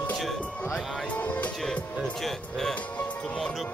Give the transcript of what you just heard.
Ok, aïe, ok, eh. Comment ne